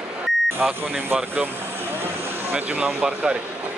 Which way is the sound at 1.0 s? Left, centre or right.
Right.